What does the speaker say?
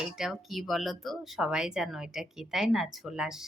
এটাও কি বলো তো? সবাই জানো এটা কি, তাই না? ছোলার।